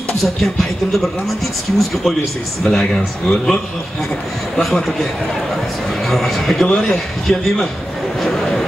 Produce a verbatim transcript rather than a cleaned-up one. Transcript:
Kuzatgan paytimda bir romantik muzika qo'yib bersangiz. Bilagansiz bo'ldi. Rahmat aka. Gloriya, keldingmi?